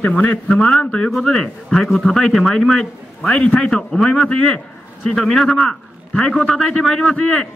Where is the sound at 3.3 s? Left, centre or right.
Centre.